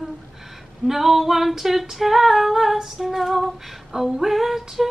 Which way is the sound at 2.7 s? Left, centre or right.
Centre.